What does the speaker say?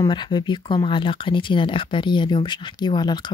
مرحبا بكم على قناتنا الإخبارية. اليوم باش نحكيو على.